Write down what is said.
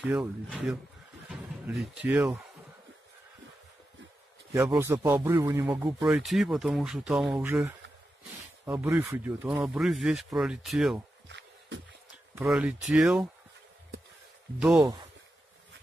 Летел, летел, летел. Я просто по обрыву не могу пройти, потому что там уже обрыв идет. Он обрыв весь пролетел. Пролетел до.